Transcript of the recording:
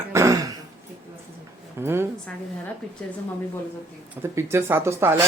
किती वाजता झोपते? 10:30ला पिक्चरचं मम्मी बोलत होती. आता पिक्चर 7 वाजता आल्या.